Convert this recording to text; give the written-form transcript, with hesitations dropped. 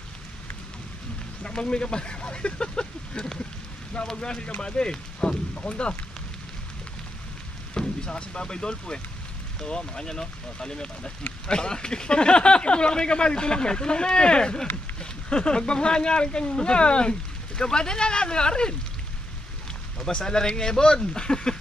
Nakapag-makeup ba? Nakapag-makeup ka ba, de? Ah, Pakunda. Bisa kasi Babay Dolpo eh. Ito, oh, makanya, no? Oh, tali me pa. Itulak me, kabady, itulak me, itulak me! Magbabha niya rin kanyan. Kabady na, lalo ya rin. Mabasa la ring ebon.